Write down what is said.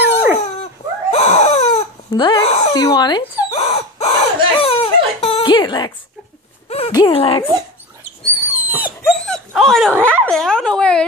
Lex, do you want it? Kill it, Lex. Get it, Lex. Get it, Lex. Oh, I don't have it. I don't know where it